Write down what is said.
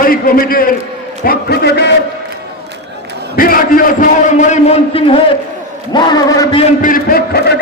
কমিটির পক্ষ থেকে, বিভাগীয় শহর ময়মনসিংহ মহানগর বিএনপির পক্ষ থেকে।